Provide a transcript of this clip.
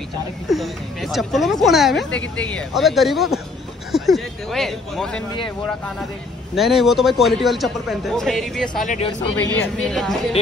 चप्पलों में कौन आया है? कितने की है? अबे गरीबों। ओए मोहसिन भी है, वो रहा काना देख। नहीं नहीं, वो तो भाई क्वालिटी वाली चप्पल पहनते हैं। वो मेरी भी है, साले 150 रुपए की है।